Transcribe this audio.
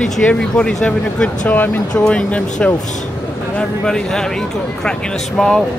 Everybody's having a good time, enjoying themselves. And everybody's happy, got cracking a smile.